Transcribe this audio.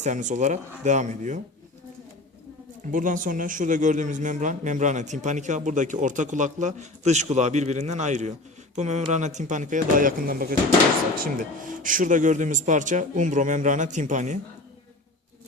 Externus olarak devam ediyor. Buradan sonra şurada gördüğümüz membran, membrana tympanica, buradaki orta kulakla dış kulağı birbirinden ayırıyor. Bu membrana tympanica'ya daha yakından bakacak olursak şimdi şurada gördüğümüz parça umbro membrana tympani.